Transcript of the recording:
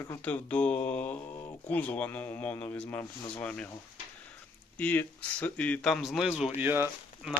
Прикрутив до кузова, ну, умовно візьмемо, назвемо його. І там знизу я на